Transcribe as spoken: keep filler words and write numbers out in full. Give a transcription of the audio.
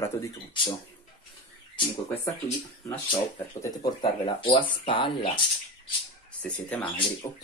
Di tutto. Comunque questa qui, una shopper, potete portarvela o a spalla se siete magri.